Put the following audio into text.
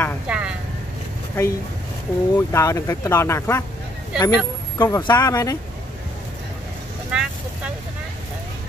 ចា ហើយអូយដើរនឹងទៅដល់ណាខ្លះហើយមានក្រុមប្រឹក្សាមែនទេ? ណាក៏ទៅណាទៅ។